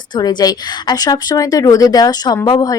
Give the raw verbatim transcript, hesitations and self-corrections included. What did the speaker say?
ধরে যায়, আর সব সময় তো রোদে দেওয়া সম্ভব হয়।